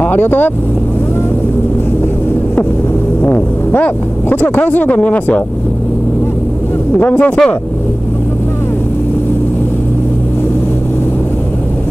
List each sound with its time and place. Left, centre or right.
0.0 s vehicle: left
3.2 s speech: left
7.0 s speech: left